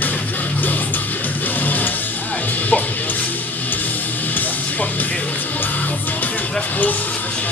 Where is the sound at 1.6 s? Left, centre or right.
Left.